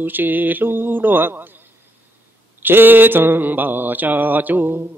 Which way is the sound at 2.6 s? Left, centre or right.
Right.